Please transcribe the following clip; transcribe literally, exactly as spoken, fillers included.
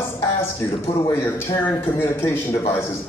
Ask you to put away your Terran communication devices.